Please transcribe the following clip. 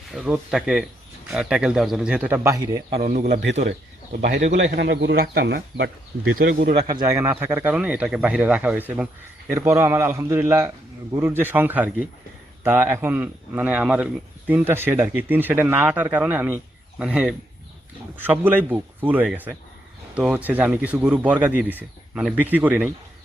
রোদটাকে tackle দেওয়ার জন্য, যেহেতু এটা বাহিরে আর অন্যগুলো ভেতরে। তো বাহিরেগুলো এখানে আমরা গরু রাখতাম না, বাট ভেতরে গরু রাখার জায়গা না থাকার কারণে এটাকে বাহিরে রাখা হয়েছে। এবং এরপরও আমার আলহামদুলিল্লাহ গরুর যে সংখ্যা আর কি, তা এখন মানে আমার তিনটা শেড আর কি, তিন শেডে না আটার কারণে আমি মানে সবগুলাই বুক ফুল হয়ে গেছে। তো হচ্ছে যে আমি কিছু গরু বর্গা দিয়ে দিছি, মানে বিক্রি করি নাই।